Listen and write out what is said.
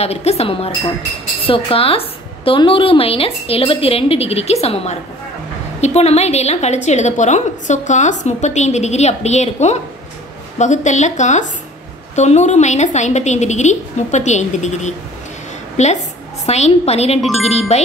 தீட்டாவிற்கு சமமாக இருக்கும். So cos 90 minus 72 டிகிரிக்கு சமமாக இருக்கும். இப்போ நம்ம இதையெல்லாம் கழித்து எழுத போகிறோம். So cos 35 degree அப்படியே இருக்கும். வகுத்தல்ல cos 90 minus 55 degree 35 degree plus sine 12 degree by.